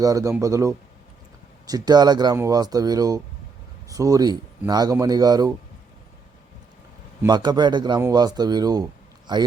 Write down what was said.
గారు దంపతులు, చిట్యాల గ్రామ వాస్తవ్యులు సూరి నాగమణి గారు, మక్కపేట గ్రామ వాస్తవ్యులు.